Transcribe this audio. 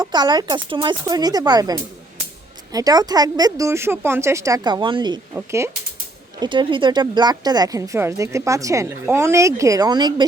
Colour customise করে নিতে পারবেন। এটাও থাকবে 250 টাকা অনলি। ওকে, এটার ভিতরটা ব্ল্যাকটা দেখেন ভিউয়ার্স, দেখতে পাচ্ছেন অনেক ঘের, অনেক বেশি।